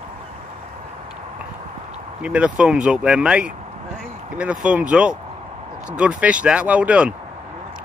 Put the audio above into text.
Give me the thumbs up then, mate. Hey? Give me the thumbs up. It's a good fish that, well done.